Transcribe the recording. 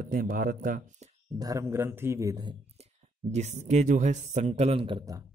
कहते हैं भारत का धर्म ग्रंथ ही वेद है, जिसके जो है संकलन करता।